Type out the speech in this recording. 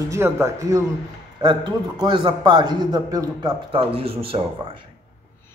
Dia daquilo, é tudo coisa parida pelo capitalismo selvagem.